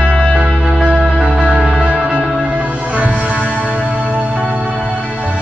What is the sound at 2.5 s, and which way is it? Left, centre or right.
Music, right.